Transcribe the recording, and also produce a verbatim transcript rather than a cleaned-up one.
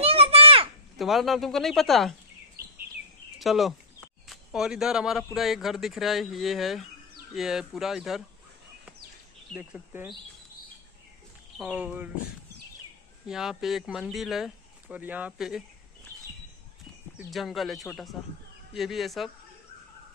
नहीं पता। तुम्हारा नाम तुमको नहीं पता? चलो। और इधर हमारा पूरा एक घर दिख रहा है, ये है ये है पूरा इधर देख सकते हैं। और यहाँ पे एक मंदिर है और यहाँ पे जंगल है छोटा सा, ये भी है सब।